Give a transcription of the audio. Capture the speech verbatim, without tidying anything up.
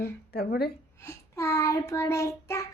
তারপরে? তারপরে একটা।